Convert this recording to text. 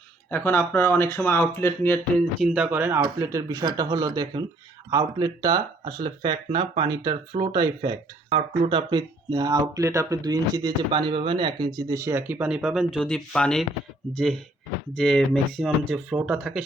এখন আপনারা অনেক সময় আউটলেট নিয়ে চিন্তা করেন। আউটলেটের বিষয়টা হলো, দেখুন আউটলেটটা আসলে ফ্যাক্ট না, পানিটার ফ্লোটাই ফ্যাক্ট। আউটলেট আপনি 2 ইঞ্চি দিয়ে যে পানি পাবেন, 1 ইঞ্চি দিয়ে সে একই পানি পাবেন, যদি পানির যে ম্যাক্সিমাম যে ফ্লোটা থাকে।